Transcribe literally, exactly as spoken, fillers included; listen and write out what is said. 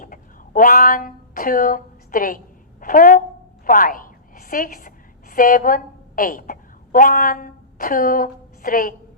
One, two, three, four, five, six, seven, eight. One, two, three.